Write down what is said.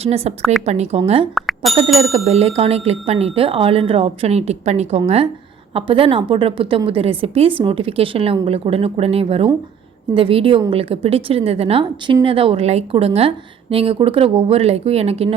Subscribe பண்ணிக்கோங்க. பக்கத்தில் இருக்க பெல் ஐக்கானை கிளிக் பண்ணிவிட்டு ஆளுன்ற ஆப்ஷனை டிக் பண்ணிக்கோங்க. அப்போ தான் நான் போடுற புத்தம் புது ரெசிபீஸ் நோட்டிஃபிகேஷனில் உங்களுக்கு உடனுக்குடனே வரும். இந்த வீடியோ உங்களுக்கு பிடிச்சிருந்ததுன்னா சின்னதாக ஒரு லைக் கொடுங்க. நீங்கள் கொடுக்குற ஒவ்வொரு லைக்கும் எனக்கு இன்னும்